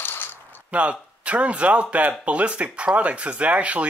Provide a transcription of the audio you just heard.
Now, turns out that Ballistic Products is actually